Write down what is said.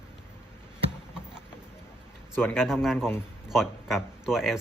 ส่วนการทำงานของ pot กับตัว